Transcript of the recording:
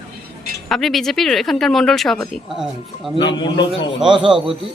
আপনি বিজেপির এখানকার মণ্ডল সভাপতি? হ্যাঁ, আমি সহসভাপতি।